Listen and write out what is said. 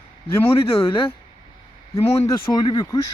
Limoni de öyle. Limoni de soylu bir kuş.